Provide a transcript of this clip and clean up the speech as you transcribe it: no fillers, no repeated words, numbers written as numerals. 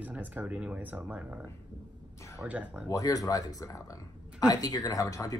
Using his code anyway, so it might not. Or Jaclyn. Well, here's what I think is going to happen. I think you're going to have a ton of people.